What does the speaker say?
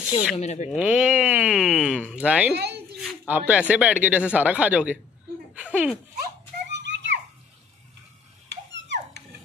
मेरा बेटा। ज़ाइन, आप तो ऐसे बैठ गए जैसे सारा खा जाओगे।